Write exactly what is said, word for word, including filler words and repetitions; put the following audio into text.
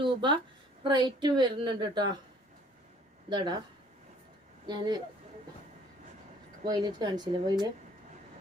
രൂപ റേറ്റും വരുന്നുണ്ട് കേട്ടോ. ഇതാടാ, ഞാൻ വയലറ്റ് കാണിച്ചില്ല, വയല്.